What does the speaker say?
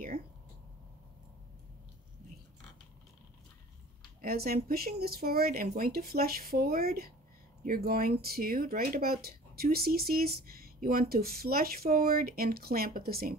Here. As I'm pushing this forward, I'm going to flush forward. You're going to, right about 2 cc's, you want to flush forward and clamp at the same